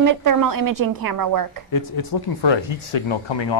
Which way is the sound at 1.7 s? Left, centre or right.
Left.